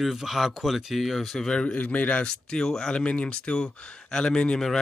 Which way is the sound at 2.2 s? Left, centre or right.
Centre.